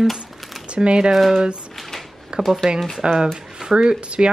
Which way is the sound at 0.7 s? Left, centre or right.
Right.